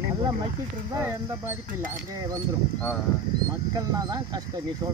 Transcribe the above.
நல்லா மக்கிட்டு இருந்தால் எந்த பாதிப்பும் இல்லை, அப்படியே வந்துடும். மக்கள்னா தான் கஷ்டம். நீ.